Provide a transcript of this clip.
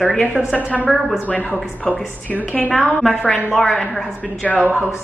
30th of September was when Hocus Pocus 2 came out. My friend Laura and her husband Joe host